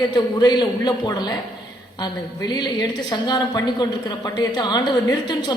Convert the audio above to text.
உரையில உள்ள போடல, அந்த வெளியில எடுத்து சங்காரம் பண்ணி கொண்டிருக்கிற பட்டயத்தை ஆண்டவர் நிறுத்துன்னு சொன்ன.